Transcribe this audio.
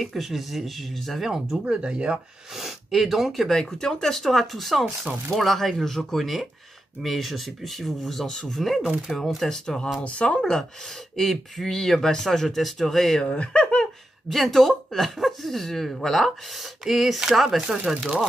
Que je les avais en double d'ailleurs. Et donc, bah, écoutez, on testera tout ça ensemble. Bon, la règle, je connais, mais je ne sais plus si vous vous en souvenez. Donc, on testera ensemble. Et puis, bah, ça, je testerai bientôt. Voilà. Et ça, bah, ça, j'adore.